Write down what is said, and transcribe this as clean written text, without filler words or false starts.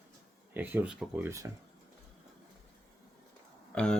Я хер успокоюся.